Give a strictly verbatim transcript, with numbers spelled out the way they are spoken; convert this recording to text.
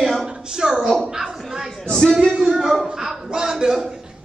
Cheryl, Cynthia Cooper, Rhonda.